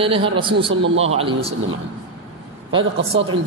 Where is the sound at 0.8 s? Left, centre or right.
Right.